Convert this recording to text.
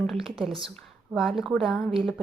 తెలుసు. వాళ్ళు కూడా వీళ్ళ.